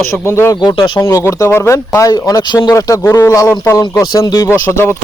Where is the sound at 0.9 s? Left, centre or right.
Left.